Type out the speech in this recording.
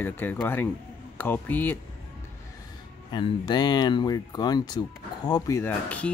Okay, go ahead and copy it, and then we're going to copy that key.